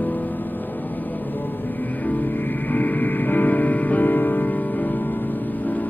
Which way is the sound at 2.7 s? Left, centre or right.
Left.